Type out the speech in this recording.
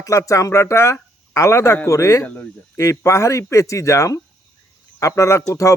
পাতলা চামড়াটা আলাদা করে এই পাহাড়ি পেঁচি জাম আপনারা কোথাও।